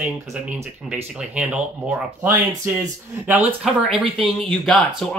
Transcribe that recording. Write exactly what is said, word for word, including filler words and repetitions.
Because it means it can basically handle more appliances. Now let's cover everything you got. So.